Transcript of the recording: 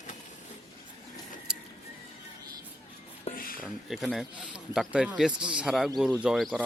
কারণ এখানে ডাক্তারের টেস্ট ছাড়া গরু জবাই করা।